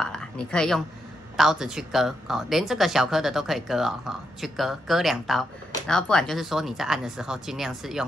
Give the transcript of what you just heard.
啦，你可以用刀子去割哦，连这个小颗的都可以割哦，哈，去割两刀，然后不然就是说你在按的时候，尽量是用。